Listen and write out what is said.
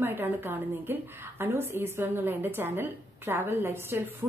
ആയിട്ടാണ് കാണുന്നതെങ്കിൽ അനൂസ് ഈസ്റ്റ് എന്നുള്ള എന്റെ channel travel, life style, food.